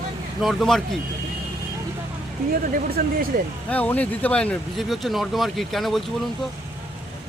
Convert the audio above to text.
নর্দমার কি? তিনিও তো ডেপুটেশন দিয়েছিলেন। হ্যাঁ, উনি দিতে পারেন। বিজেপি হচ্ছে নর্দমার কীট। কেন বলছি বলুন তো?